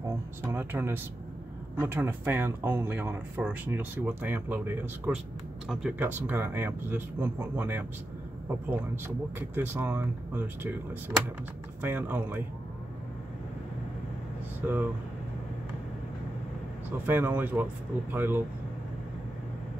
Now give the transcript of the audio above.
So when I turn this, I'm gonna turn the fan only on it first, and you'll see what the amp load is. Of course, I've got some kind of amp, this 1.1 amps are pulling. So we'll kick this on. Oh, there's two. Let's see what happens. The fan only. So fan only is what, probably a little.